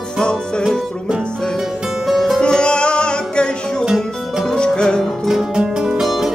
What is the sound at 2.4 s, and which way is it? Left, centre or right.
Music, centre.